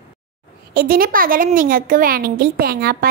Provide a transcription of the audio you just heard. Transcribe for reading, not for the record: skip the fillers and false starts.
ഇതിന് പകരം നിങ്ങൾക്ക് വേണമെങ്കിൽ തേങ്ങാപ്പാൽ.